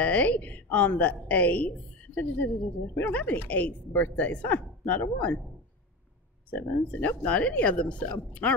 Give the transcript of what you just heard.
On the 8th. We don't have any 8th birthdays, huh? Not a one. 7, nope, not any of them. So, all